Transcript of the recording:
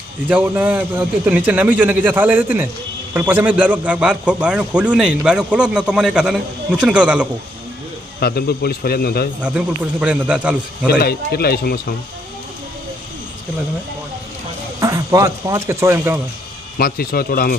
ઈજાઓને તો નીચે નમી ગયો ને કે ઈજા થાલે હતી ને, પણ પછી મેં બહાર બારણું ખોલ્યું નહીં. બારણું ખોલો ને તો મને એક હાથાને નુકસાન કરો આ લોકો. રાધનપુર પોલીસ ફરિયાદ નોંધાવી? રાધનપુર પોલીસની ફરિયાદ નોંધા ચાલુ છે, નોંધાઈ. કેટલા સમોસા? કેટલા તમે? પાંચ કે છ એમ કહો. 5થી 6 ચોડા અમે.